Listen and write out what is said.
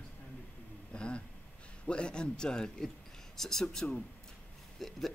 Yeah. Well, and so.